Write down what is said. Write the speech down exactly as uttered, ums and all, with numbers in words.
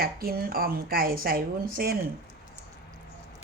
อยากกินอ่อมไก่ใส่วุ้นเส้น